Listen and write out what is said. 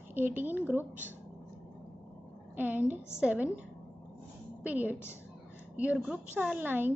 18 groups and 7 periods. Your groups are lying.